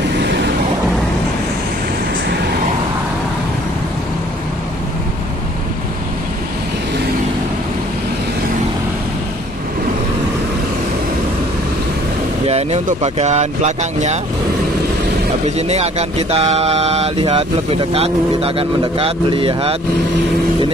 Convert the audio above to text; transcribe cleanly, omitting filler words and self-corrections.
Ya, ini untuk bagian belakangnya. Habis ini akan kita lihat lebih dekat, kita akan mendekat lihat. Ini.